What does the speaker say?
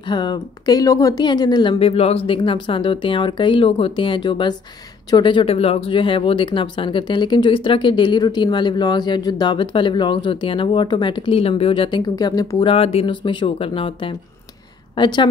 कई लोग होते हैं जिन्हें लंबे व्लॉग्स देखना पसंद होते हैं और कई लोग होते हैं जो बस छोटे छोटे व्लॉग्स जो है वो देखना पसंद करते हैं। लेकिन जो इस तरह के डेली रूटीन वाले व्लॉग्स या जो दावत वाले व्लॉग्स होते हैं ना, वो ऑटोमेटिकली लंबे हो जाते हैं क्योंकि आपने पूरा दिन उसमें शो करना होता है। अच्छा।